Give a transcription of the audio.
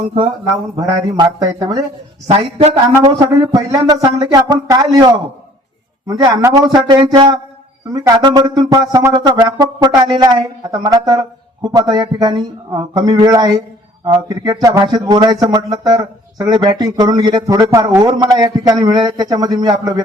पंख लावून भरारी मारता येत नाही. म्हणजे साहित्यात अण्णाभाऊ साठेंनी पहिल्यांदा सांगलं की आपण काय लिहावं. म्हणजे अण्णाभाऊ साठे यांच्या तुम्ही कादंबरीतून पहा, समाजाचा व्यापक पट आलेला आहे. आता मला तर खूप आता या ठिकाणी कमी वेळ आहे. क्रिकेटच्या भाषेत बोलायचं म्हटलं तर सगळे बॅटिंग करून गेले, थोडेफार ओव्हर मला या ठिकाणी मिळाले, त्याच्यामध्ये मी आपलं.